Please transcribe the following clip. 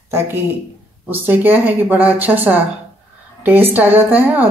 ताकि उससे क्या है कि बड़ा अच्छा सा टेस्ट आ जाता है और।